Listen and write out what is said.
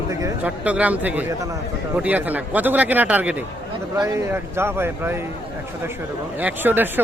চট্টগ্রাম থেকে, পটিয়া থানা। কতগুলা কেনা টার্গেটে? প্রায় যা পাই প্রায় 100-150 এরকম। 100-150।